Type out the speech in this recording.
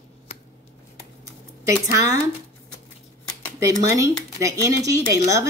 Their time, their money, their energy, their love.